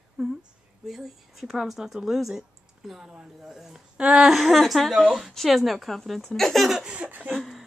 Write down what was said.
Mm-hmm. Really? If you promise not to lose it. No, I don't want to do that then. No. She has no confidence in herself.